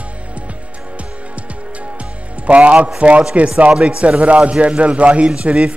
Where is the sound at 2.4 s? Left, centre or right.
Right.